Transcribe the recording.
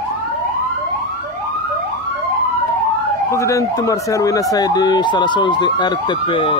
Presidente Marcelo i na sai di instalasons di RTP.